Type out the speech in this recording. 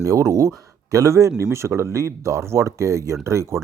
ಅವರು ಕೆಲವೇ ನಿಮಿಷಗಳಲ್ಲಿ ಧಾರವಾಡಕ್ಕೆ ಎಂಟ್ರಿ.